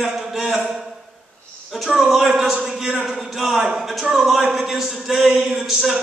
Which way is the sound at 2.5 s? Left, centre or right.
Centre.